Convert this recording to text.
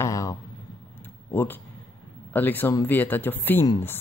är. Och att liksom veta att jag finns.